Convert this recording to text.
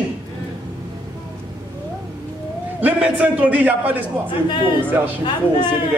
Les médecins t'ont dit, il n'y a pas d'espoir. C'est faux, c'est archi faux, c'est une